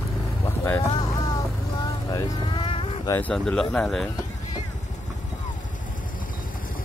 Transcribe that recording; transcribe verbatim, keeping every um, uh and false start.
Wah, ra ra iso ndelok nah le.